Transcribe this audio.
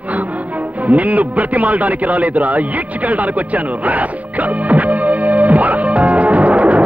నిన్ను బ్రతిమాలడానికి రాలేదురా, ఈడ్చుకెళ్ళడానికి వచ్చాను. రాస్కల్. పోరా.